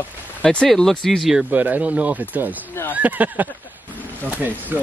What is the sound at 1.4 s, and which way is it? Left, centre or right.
Speech, right.